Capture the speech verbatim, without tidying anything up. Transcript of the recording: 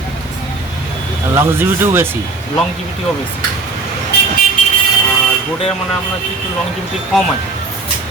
লংজিভিটিও বেশি। লংজিভিটিও বেশি। আর বোর্ডের মানে আপনার কি একটু লংজিভিটি কম আছে।